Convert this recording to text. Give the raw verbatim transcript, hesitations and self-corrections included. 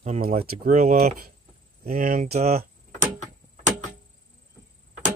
I'm gonna light the grill up and uh,